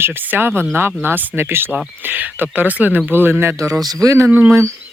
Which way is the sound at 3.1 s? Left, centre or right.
Right.